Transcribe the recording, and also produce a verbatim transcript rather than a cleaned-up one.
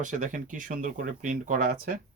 পাশে দেখেন কি সুন্দর করে প্রিন্ট করা আছে।